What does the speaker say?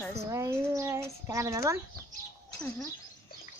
Can I have another one? Mm-hmm.